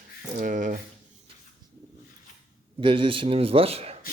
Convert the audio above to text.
Dereceli sinimiz var.